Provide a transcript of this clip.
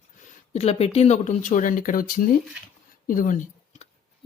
ఇట్లా పెట్టింది ఒకటి ఉంది చూడండి, ఇక్కడ వచ్చింది. ఇదిగోండి.